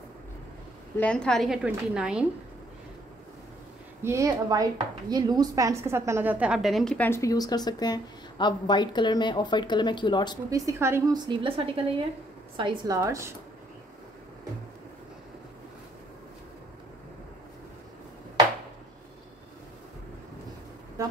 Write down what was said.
Length आ रही है 29। ये वाइट, ये लूज पैंट्स के साथ पहना जाता है। आप डेनिम की पैंट्स भी यूज़ कर सकते हैं। आप वाइट कलर में, of white colour में क्यूलॉट्स टू पीस दिखा रही हूँ। स्लीवलेस आर्टिकल है ये, साइज़ लार्ज।